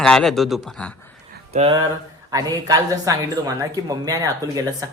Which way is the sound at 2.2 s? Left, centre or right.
Centre.